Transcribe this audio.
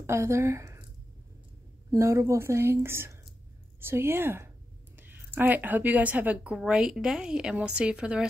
Other notable things. So yeah. All right, I hope you guys have a great day, and we'll see you for the rest.